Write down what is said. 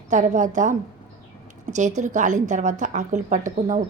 తర్వాత చేతులు కాలిన తర్వాత ఆకులు పట్టుకున్న.